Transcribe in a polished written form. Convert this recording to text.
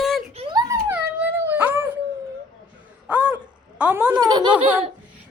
Bana ver, bana ver. Al. Al. Aman Allah'ım.